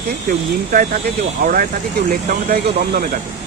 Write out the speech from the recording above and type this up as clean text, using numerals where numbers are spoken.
কেউ নিমতায় থাকে, কেউ হাওড়ায় থাকে, কেউ লেকটাউনে থাকে, কেউ দমদমে থাকে।